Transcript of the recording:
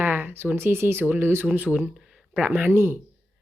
0440 หรือ 00 ประมาณนี้